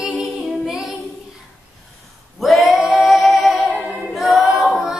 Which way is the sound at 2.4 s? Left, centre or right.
Centre.